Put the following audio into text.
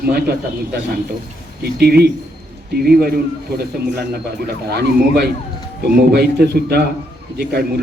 महत्त्वाचा मुद्दा सांगतो की टीव्हीवरून थोडंसं मुलांना बाजूला करा आणि मोबाईल, तो मोबाईलचं सुद्धा जे काय मुलं.